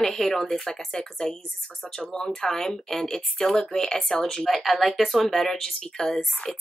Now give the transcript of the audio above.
I hate on this, like I said, because I use this for such a long time and it's still a great SLG, but I like this one better just because it's